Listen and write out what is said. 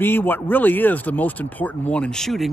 Be what really is the most important one in shooting.